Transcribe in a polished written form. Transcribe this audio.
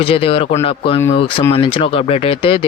Vijay Devarakonda upcoming మూవీకి సంబంధించిన ఒక అప్డేట్ అయితే.